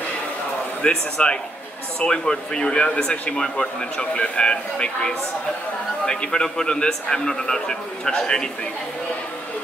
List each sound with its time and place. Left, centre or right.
0.8 s speech: centre